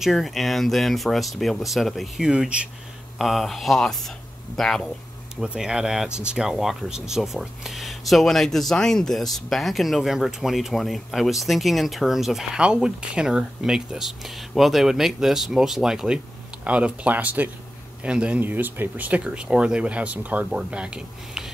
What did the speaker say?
And then for us to be able to set up a huge Hoth battle with the AT-ATs and Scout Walkers and so forth. So when I designed this back in November 2020, I was thinking in terms of how would Kenner make this? Well, they would make this most likely out of plastic and then use paper stickers, or they would have some cardboard backing.